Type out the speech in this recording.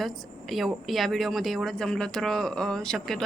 या व्हिडिओमध्ये एवढंच जमलं तर शक्यतो.